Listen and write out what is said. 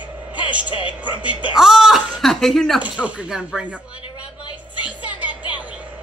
Hashtag grumpy back. Oh, you know Joker gonna bring up. Wanna rub my face on that belly.